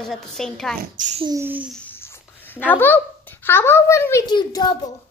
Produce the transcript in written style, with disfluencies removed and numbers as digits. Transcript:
At the same time. How about when we do double?